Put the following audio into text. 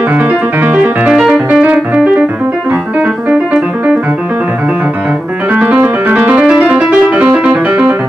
(no speech)